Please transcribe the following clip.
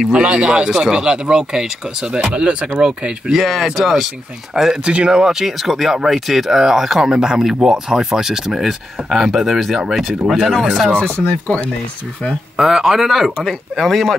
Really I like that it's got a bit like the roll cage, got sort of bit, like, looks like a roll cage, but yeah, it does. Did you know, Archie? It's got the uprated. I can't remember how many watt hi-fi system it is, but there is the uprated audio. I don't know what sound system they've got in these, to be fair. I don't know. I think it might